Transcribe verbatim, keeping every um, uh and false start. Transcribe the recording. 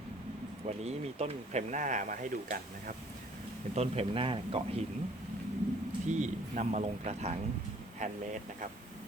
วันนี้มีต้นเพรมหน้ามาให้ดูกันนะครับ เป็นต้นเพรมหน้าเกาะหิน ที่นำมาลงกระถาง handmade นะครับ